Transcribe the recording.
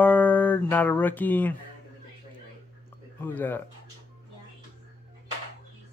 Not a rookie. Who's that?